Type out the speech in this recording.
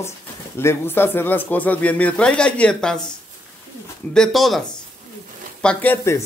Le gusta hacer las cosas bien. Mire, trae galletas de todas. Paquetes.